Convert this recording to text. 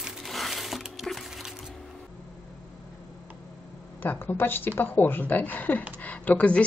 Так, ну почти похоже, да? Только здесь